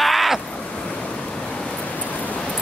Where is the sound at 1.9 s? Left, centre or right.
Left.